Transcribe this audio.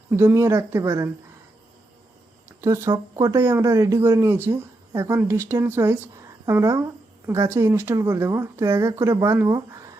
দমিয়ে রাখতে পারেন। তো সব কটাই আমরা রেডি করে নিয়েছি। এখন ডিস্টেন্স ওয়াইজ আমরা গাছে ইনস্টল করে দেবো। তো এক এক করে বাঁধবো।